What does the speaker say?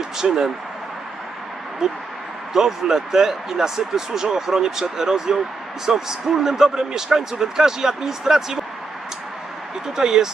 Przynęt. Budowle te i nasypy służą ochronie przed erozją i są wspólnym dobrem mieszkańców, wędkarzy i administracji. I tutaj jest.